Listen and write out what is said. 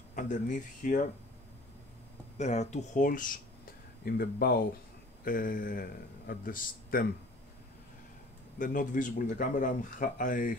Underneath here there are two holes in the bow at the stem. They're not visible in the camera. I